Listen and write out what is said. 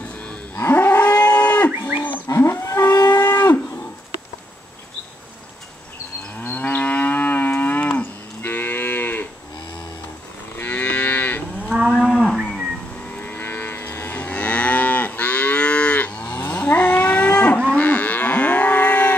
(no speech)